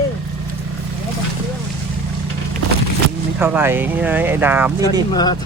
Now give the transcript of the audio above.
ไม่เท่าไหร่เฮ้ยไอ้ดามนี่ดิ มา